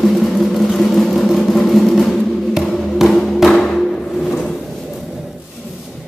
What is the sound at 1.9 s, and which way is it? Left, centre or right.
Music, centre.